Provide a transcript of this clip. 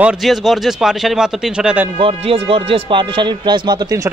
Gorgeous gorgeous party sari মাত্র 300 টাকা দেন। Gorgeous gorgeous party শাড়ির প্রাইস মাত্র 300।